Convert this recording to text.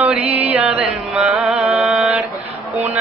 Orilla del mar, una.